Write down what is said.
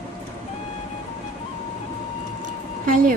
Hello.